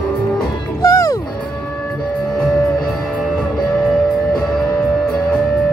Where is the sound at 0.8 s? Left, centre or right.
Left.